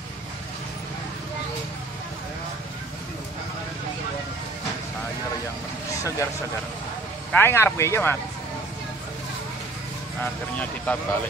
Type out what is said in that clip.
Sayur yang segar-segar. Kayak ngarep ya, Mas. Akhirnya kita balik.